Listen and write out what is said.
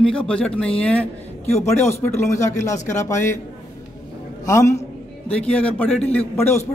का बजट नहीं है कि वो बड़े हॉस्पिटलों में जाकर इलाज करा पाए। हम देखिए, अगर बड़े बड़े हॉस्पिटल।